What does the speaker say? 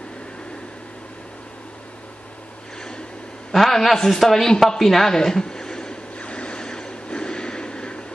Ah no, si stava lì a impappinare.